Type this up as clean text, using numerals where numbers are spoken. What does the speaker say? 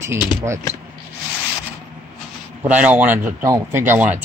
But I don't think I want to.